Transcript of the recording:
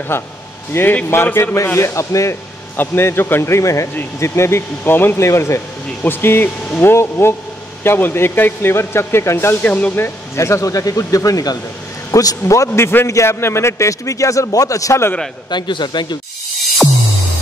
हाँ, ये मार्केट में ये अपने अपने जो कंट्री में है जितने भी कॉमन फ्लेवर्स है उसकी वो क्या बोलते हैं, एक का एक फ्लेवर चख के कंटाल के हम लोग ने ऐसा सोचा कि कुछ डिफरेंट निकालते हैं। कुछ बहुत डिफरेंट किया आपने, मैंने टेस्ट भी किया सर, बहुत अच्छा लग रहा है sir. Thank you sir, thank you.